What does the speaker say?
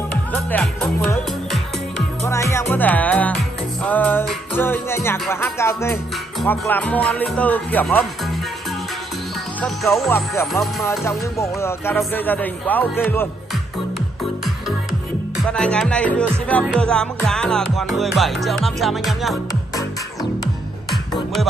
Rất đẹp, rất mới. Con này anh em có thể chơi nghe nhạc và hát karaoke hoặc là monitor kiểm âm sân khấu hoặc kiểm âm trong những bộ karaoke gia đình, quá ok luôn. Con này ngày hôm nay xin phép đưa ra mức giá là còn 17 triệu 500 anh em nhá.